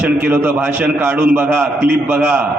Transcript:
केलं होतं. भाषण काढून बघा, क्लिप बघा.